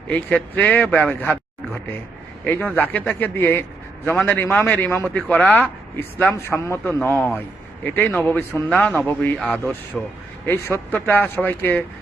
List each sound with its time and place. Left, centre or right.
0.1 s speech: left
0.9 s a sound: left
2.4 s a man's voice: left
6.3 s a man's voice: left
9.4 s speech: centre
10.4 s speech: left